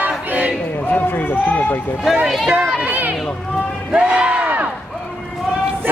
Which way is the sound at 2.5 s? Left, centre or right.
Centre.